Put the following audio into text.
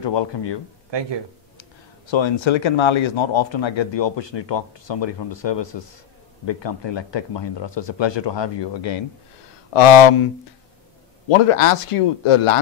To welcome you. Thank you. So in Silicon Valley, it's not often I get the opportunity to talk to somebody from the services big company like Tech Mahindra. So it's a pleasure to have you again. Wanted to ask you the